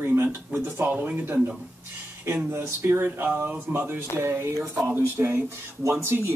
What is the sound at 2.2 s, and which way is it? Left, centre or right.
Speech, right.